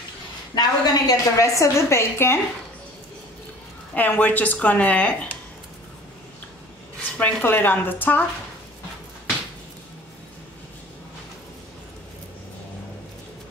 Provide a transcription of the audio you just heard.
Now we're going to get the rest of the bacon and we're just going to sprinkle it on the top.